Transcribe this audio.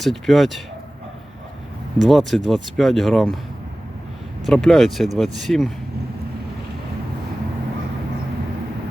25, 20-25 грам. Трапляється і 27.